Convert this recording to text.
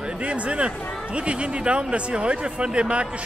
In dem Sinne drücke ich Ihnen die Daumen, dass Sie heute von dem Markt